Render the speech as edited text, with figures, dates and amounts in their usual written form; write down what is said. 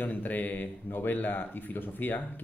Entre novela y filosofía.